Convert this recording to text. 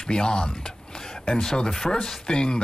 Beyond. And so the first thing